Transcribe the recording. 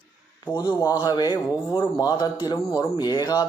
பொதுவாகவே ஒவ்வொரு மாதத்திலும் வரும்.